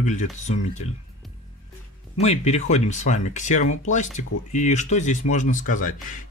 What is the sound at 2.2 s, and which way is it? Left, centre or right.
Speech, centre.